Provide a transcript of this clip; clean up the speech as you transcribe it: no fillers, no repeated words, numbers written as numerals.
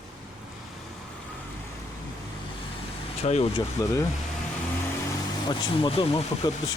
Çay ocakları açılmadı ama fakat dış